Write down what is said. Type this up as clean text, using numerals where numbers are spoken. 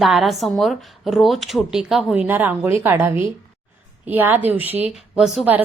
दारासमोर रोज छोटी का होईना रांगोळी काढावी. या दिवशी वसुबारस.